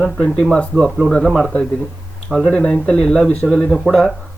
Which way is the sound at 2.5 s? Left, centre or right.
Centre.